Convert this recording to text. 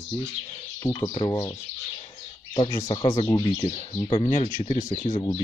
Здесь, тут отрывалось. Также соха-заглубитель. Мы поменяли 4 сохи-заглубителя.